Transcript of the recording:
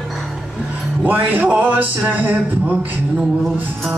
White horse and a hip hook and a wolf.